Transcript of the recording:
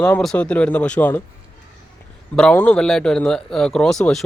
മൂന്നാം പ്രസവത്തിൽ വരുന്ന പശുവാണ്. ബ്രൗണും വെള്ളമായിട്ട് വരുന്ന ക്രോസ് പശു.